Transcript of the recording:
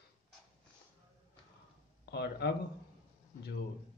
और अब जो